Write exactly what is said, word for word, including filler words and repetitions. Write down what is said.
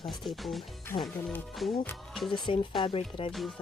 I stapled uh, the little pool, which is the same fabric that I've used.